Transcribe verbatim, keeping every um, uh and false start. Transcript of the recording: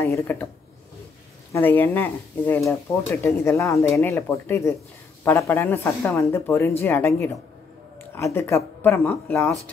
இருக்கட்டும். அந்த எண்ணெய் இதில் போட்டுட்டு, இதெல்லாம் அந்த எண்ணெயில் போட்டுட்டு இது படபடன்னு சத்தம் வந்து பொரிஞ்சு அடங்கிடும். அதுக்கப்புறமா லாஸ்ட்.